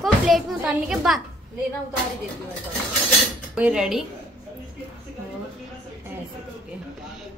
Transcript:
को प्लेट में उतारने के बाद लेना उतार ही देती हूँ मैं तो। रेडी और ऐसे करके।